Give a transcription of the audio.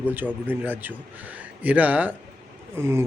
বলছে অগ্রণী রাজ্য, এরা।